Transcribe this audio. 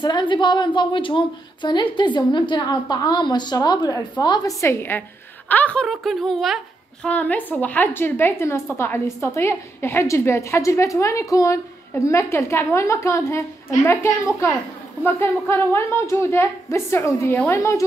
يصير ذبابة نضوجهم، فنلتزم ونمتنع عن الطعام والشراب والألفاظ السيئة. آخر ركن هو خامس، هو حج البيت لمن استطاع. اللي يستطيع يحج البيت. حج البيت وين يكون؟ بمكة. الكعبة وين مكانها؟ بمكة المكرمة. ومكة المكرمة وين موجودة؟ بالسعودية. وين موجودة؟